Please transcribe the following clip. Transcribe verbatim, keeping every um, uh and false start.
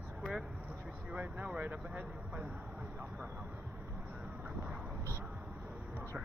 Square, which we see right now, right up ahead, you find, find the Opera House. Sorry.